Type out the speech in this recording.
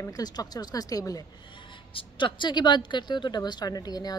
Chemical structure उसका stable है। Structure की बात करते हो तो double stranded DNA.